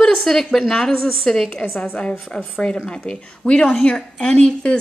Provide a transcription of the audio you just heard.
Bit acidic, but not as acidic as I'm afraid it might be. We don't hear any fizz.